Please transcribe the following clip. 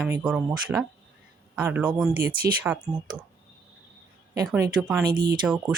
আমি গরম মশলা আর লবণ দিয়েছি স্বাদ মতো। এখন একটু পানি দিয়ে এটাও।